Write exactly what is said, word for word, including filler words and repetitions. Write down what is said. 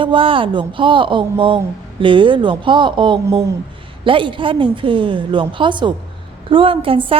ยกว่าหลวงพ่อองค์มง หรือหลวงพ่อองค์มุง และอีกท่านหนึ่งคือหลวงพ่อสุข ร่วมกันสร้าง